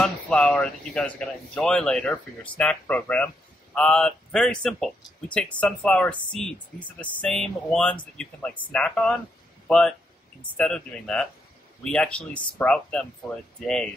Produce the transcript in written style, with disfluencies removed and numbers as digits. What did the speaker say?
Sunflour that you guys are going to enjoy later for your snack program. Very simple. We take sunflower seeds. These are the same ones that you can like snack on, but instead of doing that, we actually sprout them for a day.